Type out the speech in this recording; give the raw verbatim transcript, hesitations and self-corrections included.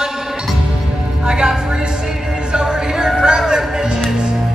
I got free C Ds over here. Grab them bitches.